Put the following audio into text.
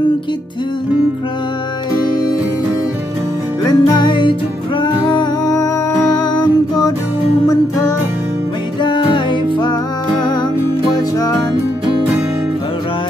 คิดถึงใคร และในทุกครั้งก็ดูเหมือนเธอไม่ได้ฟังว่าฉันพูดอะไร